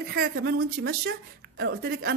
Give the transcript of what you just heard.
حاجة كمان وانت ماشية، أنا قلت لك.